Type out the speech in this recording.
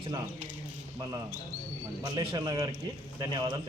మన మల్లేష్ అన్న గారికి ధన్యవాదాలు.